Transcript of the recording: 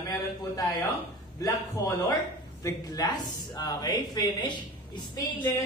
Meron po tayong black color, the glass, okay, finish, stainless.